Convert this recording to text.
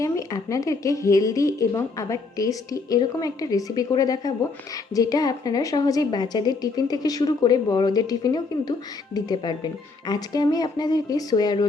আমি আপনাদেরকে হেলদি এবং আবার টেস্টি এরকম একটা রেসিপি করে দেখাবো, যেটা আপনারা সহজেই বাচ্চাদের টিফিন থেকে শুরু করে বড়দের টিফিনেও কিন্তু দিতে পারবেন। আজকে আমি আপনাদেরকে সোয়া রোল।